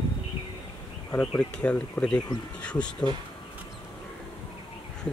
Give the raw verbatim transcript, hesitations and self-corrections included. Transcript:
ভালো করে খেয়াল করে দেখুন কি সুস্থ।